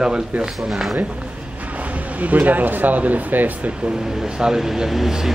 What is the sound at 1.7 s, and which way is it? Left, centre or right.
Speech, right.